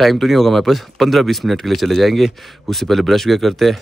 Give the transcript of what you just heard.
Time तो नहीं होगा हमारे पास, 15-20 मिनट के लिए चले जाएंगे। उससे पहले ब्रश वगैरह करते हैं।